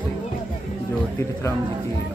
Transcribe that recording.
जो तीर्थराम जी की।